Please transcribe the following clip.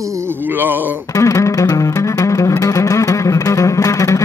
Lord.